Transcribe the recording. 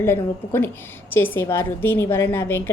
ఒప్పుకొని చేసేవారు. దీని వలన.